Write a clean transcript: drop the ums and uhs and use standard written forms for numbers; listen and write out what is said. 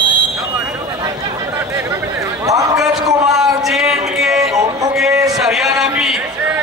Pankaj Kumar J&K, Mukesh Haryana B.